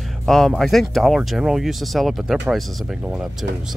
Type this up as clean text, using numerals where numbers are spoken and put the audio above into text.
I think Dollar General used to sell it, but their prices have been going up too.